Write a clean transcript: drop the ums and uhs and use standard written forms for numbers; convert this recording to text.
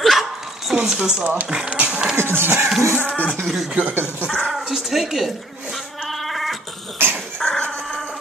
Someone's pissed off. Just take it.